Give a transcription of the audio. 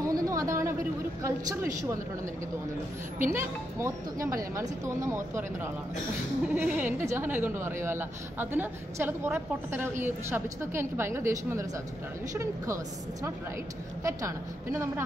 തോന്നുന്നു അതാണ് അവിടെ ഒരു കൾച്ചറൽ ഇഷ്യൂ വന്നിട്ടുണ്ടെന്ന് എനിക്ക് തോന്നുന്നു. പിന്നെ മുഖത്ത് ഞാൻ പറഞ്ഞില്ലേ, മനസ്സിൽ തോന്നുന്ന മുഖത്ത് പറയുന്ന ഒരാളാണ് എന്റെ ജാനായതുകൊണ്ട് പറയുകയല്ല. അതിന് ചിലത് കുറേ പൊട്ടത്തരം ഈ ശപിച്ചതൊക്കെ എനിക്ക് ഭയങ്കര ദേഷ്യം വന്നൊരു സബ്ജക്റ്റാണ്. You shouldn't curse, it's not right, തെറ്റാണ്. പിന്നെ നമ്മുടെ